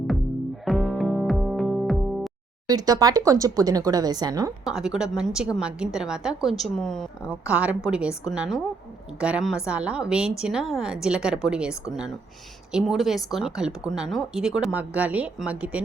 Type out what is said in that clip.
వీటితో పాటు కొంచెం పుదీనా కూడా వేశాను. అవి కూడా మంచిగా మగ్గిన తర్వాత కొంచెము కారం పొడి వేసుకున్నాను, గరం మసాలా, వేయించిన జీలకర్ర పొడి వేసుకున్నాను. ఈ మూడు వేసుకొని కలుపుకున్నాను. ఇది కూడా మగ్గాలి. మగ్గితే.